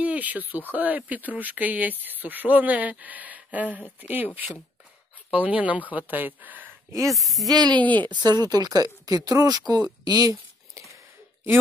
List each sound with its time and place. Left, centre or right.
0.0 s speech: right
5.3 s speech: right
7.1 s speech: centre
7.4 s speech: right
7.8 s a woman's voice: left
8.1 s speech: right